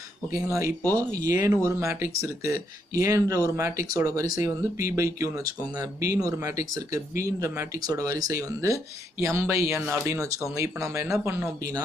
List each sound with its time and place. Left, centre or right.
0.5 s speech: right